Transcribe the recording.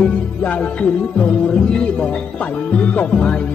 ยายฉินส่งรีบอกไปก็ไป